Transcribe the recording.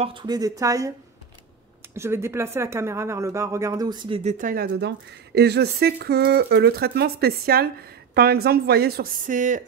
Voir tous les détails. Je vais déplacer la caméra vers le bas. Regardez aussi les détails là-dedans. Et je sais que le traitement spécial, par exemple, vous voyez sur ces